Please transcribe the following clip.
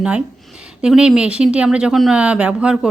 নয়। দেখুন, এই মেশিনটি আমরা যখন ব্যবহার